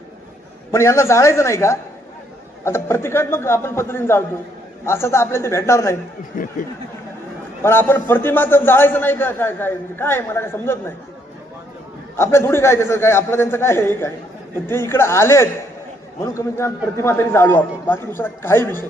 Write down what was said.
पण यांना जाळायचं नाही का? आता प्रतिकात्मक आपण पद्धतीने जाळतो, असं तर आपल्याला ते भेटणार नाही. पण आपण प्रतिमा तर जाळायचं नाही का? काय काय म्हणजे काय, मला काय समजत नाही. आपल्या थोडी काय त्याचं काय, आपलं त्यांचं काय हे काय, पण ते इकडे आलेत म्हणून कमीत कमी प्रतिमा तरी जाळू आपण, बाकी दुसरा काही विषय.